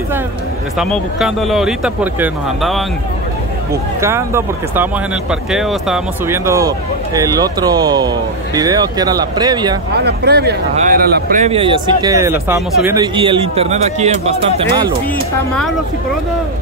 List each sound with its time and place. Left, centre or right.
0.7 s speech: centre
4.0 s speech: centre
9.9 s speech: right; by 14.9 s centre